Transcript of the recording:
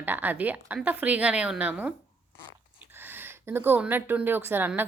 అది అంత ఫ్రీగానే ఉన్నాము. ఎందుకో ఉన్నట్టుండి ఒకసారి అన్న.